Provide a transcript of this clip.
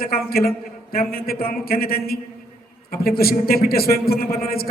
काम केलं. त्यामध्ये प्रामुख्याने त्यांनी आपले कृषी विद्यापीठ स्वयंपूर्ण बनवण्याचं.